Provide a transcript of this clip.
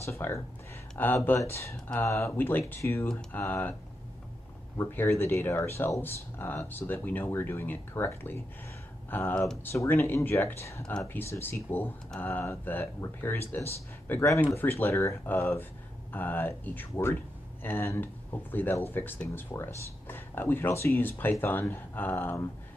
Classifier, but we'd like to repair the data ourselves so that we know we're doing it correctly. So we're going to inject a piece of SQL that repairs this by grabbing the first letter of each word, and hopefully that'll fix things for us. We could also use Python.